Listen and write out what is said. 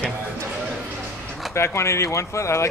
Back 180, 1 foot. I like.